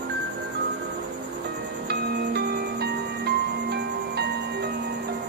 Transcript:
(no speech)